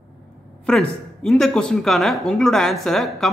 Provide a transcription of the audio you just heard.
Friends, இந்த கொஸ்டினுக்கான உங்களோட ஆன்சரை.